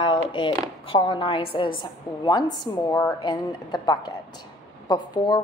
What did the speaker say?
It colonizes once more in the bucket before